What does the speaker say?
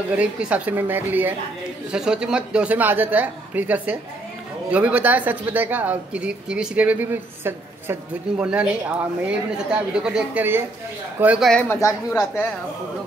गरीब के हिसाब से मैं मैग लिया है, उसे सोच मत, 200 में आ जाता है फ्लिपकार्ट से। जो भी बताया सच बताएगा। और टीवी सीरियल में भी सच झूठ बोलना नहीं। और मैं ये भी नहीं सकता, वीडियो को देखते रहिए। कोई कोई है मजाक भी उड़ाता है। आप लोग।